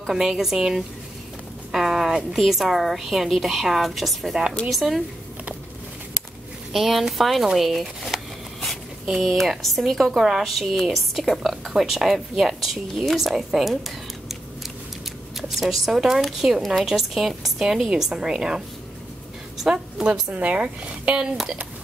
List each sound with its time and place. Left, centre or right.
0.0 s a woman's voice: centre
6.7 s a woman's voice: centre
15.5 s a woman's voice: centre
19.6 s a woman's voice: centre
20.3 s speech: right
21.2 s a woman's voice: centre